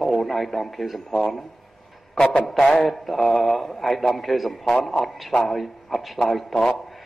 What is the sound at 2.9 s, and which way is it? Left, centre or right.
A man's voice, centre.